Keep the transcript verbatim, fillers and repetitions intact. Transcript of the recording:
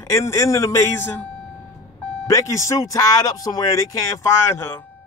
Isn't, isn't it amazing? Becky Sue tied up somewhere. They can't find her.